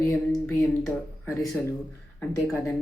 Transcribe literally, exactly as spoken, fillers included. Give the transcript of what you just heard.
బియ్యం బియ్యంతో అరిసెలు, అంతేకాదండి.